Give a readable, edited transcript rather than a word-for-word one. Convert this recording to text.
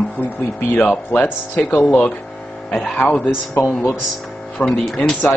Completely beat up. Let's take a look at how this phone looks from the inside.